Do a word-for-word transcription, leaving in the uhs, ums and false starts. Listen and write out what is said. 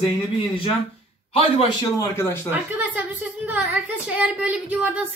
Zeynep'i yeneceğim. Haydi başlayalım arkadaşlar. Arkadaşlar bir sözüm de var. Arkadaşlar eğer böyle videolardan